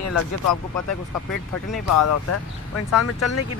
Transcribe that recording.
लग जाए तो आपको पता है कि उसका पेट फटने पर आ रहा होता है और इंसान में चलने की।